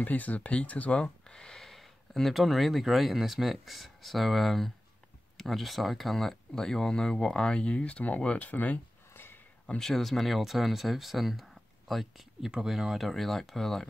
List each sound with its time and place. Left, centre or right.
0.0 s speech: left
9.1 s a sound: left
9.8 s speech: centre